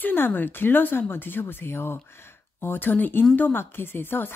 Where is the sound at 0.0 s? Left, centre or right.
Left.